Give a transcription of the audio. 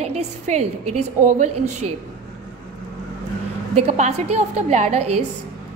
It is filled, it is oval in shape. The capacity of the bladder is